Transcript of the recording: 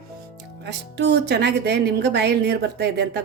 ಅಷ್ಟು ಚೆನ್ನಾಗಿದೆ. ನಿಮ್ಗೆ ಬಾಯಲ್ಲಿ ನೀರು ಬರ್ತಾ ಇದೆ ಅಂತ.